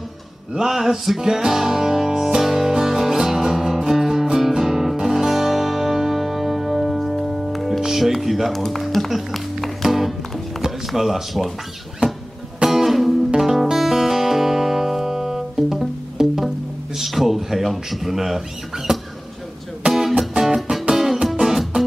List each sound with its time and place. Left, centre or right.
0.6 s music: centre
7.5 s music: centre
7.8 s music: centre
8.5 s speech: centre
9.1 s music: centre
10.9 s speech: centre
12.6 s music: centre
18.9 s a sound: right
19.9 s music: centre